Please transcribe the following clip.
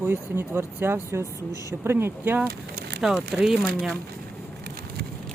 Істині Творця всього сущого, прийняття та отримання.